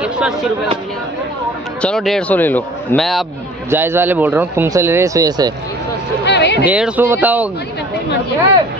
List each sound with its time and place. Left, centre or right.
0.0 s chatter: centre
1.8 s a man's voice: centre
3.7 s speech: centre
6.2 s speech: left
6.6 s speech: centre